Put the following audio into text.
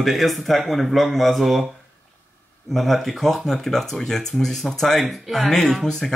Der erste Tag ohne Vloggen war so, man hat gekocht und hat gedacht, so, jetzt muss ich es noch zeigen. Ja, ach nee, ich muss es ja gar